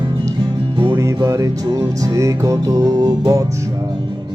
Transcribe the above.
পরিবারে চলছে কত বচসা।